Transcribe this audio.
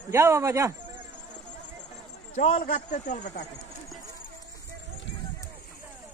ଯା ବାବା, ଯା। ଚଲ୍, ଗାତେ ଚଲ୍ ବେଟାକେ।